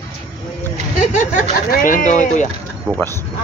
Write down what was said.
Kailan ka uwi, kuya? Bukas.